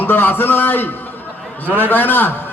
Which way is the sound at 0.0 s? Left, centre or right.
Left.